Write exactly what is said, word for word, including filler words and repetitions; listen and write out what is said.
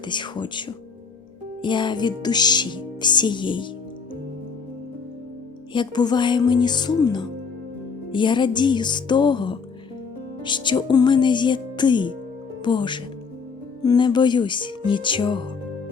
Хочу я від душі всієї. Як буває мені сумно, я радію з того, що у мене є ти, Боже, не боюсь нічого.